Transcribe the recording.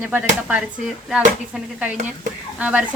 അപ്പോൾ അതൊക്കെ പറിച്ച് രാവിലെ ടിഫിനൊക്കെ കഴിഞ്ഞ് പറിച്ച്.